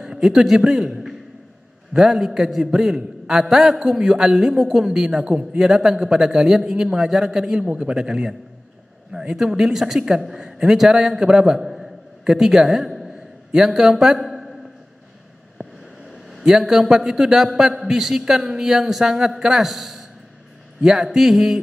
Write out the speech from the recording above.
Itu Jibril. Dzalika Jibril atakum yu'allimukum dinakum. Dia datang kepada kalian ingin mengajarkan ilmu kepada kalian. Nah, itu disaksikan. Ini cara yang keberapa? Ketiga ya. Yang keempat itu dapat bisikan yang sangat keras. Ya'tihi.